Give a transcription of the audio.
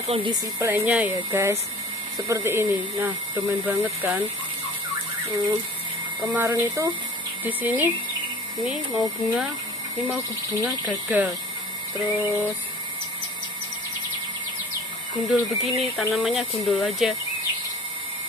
Kondisi plannya ya guys, seperti ini. Nah, domen banget kan. Kemarin itu di sini ini mau bunga, ini mau bunga gagal. Terus gundul begini, tanamannya gundul aja.